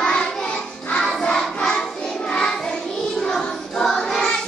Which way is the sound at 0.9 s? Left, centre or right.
Centre.